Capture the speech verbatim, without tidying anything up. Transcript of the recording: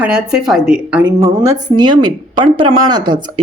खाण्याचे फायदे आणि म्हणूनच नियमित पण प्रमाणातच.